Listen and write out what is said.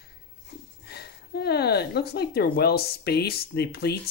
It looks like they're well spaced, the pleats.